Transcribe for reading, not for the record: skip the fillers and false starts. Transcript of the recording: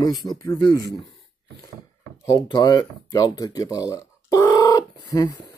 Messing up your vision. Hog tie it. That'll take you up out of that.